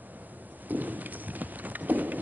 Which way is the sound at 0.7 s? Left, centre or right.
Right.